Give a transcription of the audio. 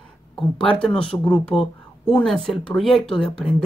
Compártenos su grupo, únanse al proyecto de aprender.